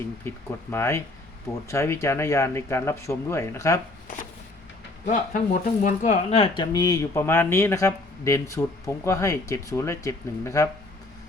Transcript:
สิ่งผิดกฎหมาย โปรดใช้วิจารณญาณในการรับชมด้วยนะครับ ก็ทั้งหมดทั้งมวลก็น่าจะมีอยู่ประมาณนี้นะครับ เด่นสุดผมก็ให้ 70 และ 71 นะครับ